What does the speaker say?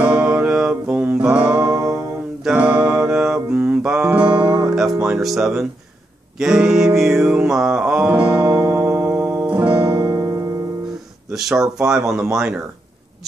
Da da boom boom da da boom ba. F minor 7. Gave you my all. The sharp 5 on the minor.